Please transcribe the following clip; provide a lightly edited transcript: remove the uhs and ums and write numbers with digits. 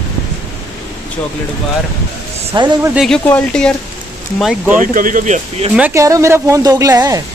Chocolate bar साहिल एक बार देखियो quality यार, my God. कभी कभी आती है। मैं कह रहा हूँ मेरा फोन दोगला है।